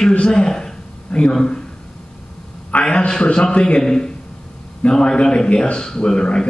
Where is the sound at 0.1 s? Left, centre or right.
Left.